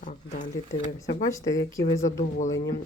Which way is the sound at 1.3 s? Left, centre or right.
Centre.